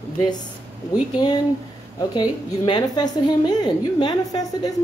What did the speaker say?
this weekend. Okay, you manifested him in. You manifested this.